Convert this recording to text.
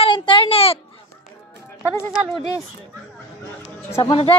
Internet. Tara sa Saludis. Sa mo na.